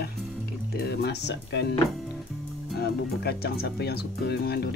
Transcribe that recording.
Kita masakkan bubur kacang siapa yang suka dengan.